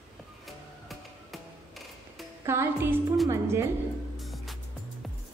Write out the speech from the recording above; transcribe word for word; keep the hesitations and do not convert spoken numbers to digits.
கால் teaspoon மஞ்சள்.